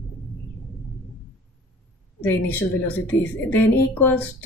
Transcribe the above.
The initial velocity is then equals